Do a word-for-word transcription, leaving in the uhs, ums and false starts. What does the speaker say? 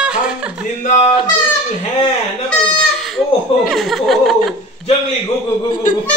हम जिंदा दिल हैं ना भाई। ओ, ओ, जंगली गु गु गु गु।